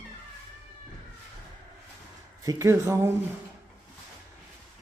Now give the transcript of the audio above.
Wickelraum.